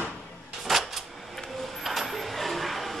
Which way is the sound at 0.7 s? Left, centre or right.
Centre.